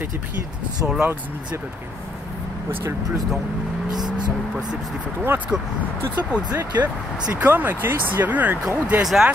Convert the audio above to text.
A été pris sur l'heure du midi à peu près. Où est-ce qu'il y a le plus d'ombres qui sont possibles sur des photos. En tout cas, tout ça pour dire que c'est comme, OK, s'il y avait eu un gros désastre.